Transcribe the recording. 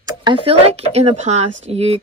I feel like in the past you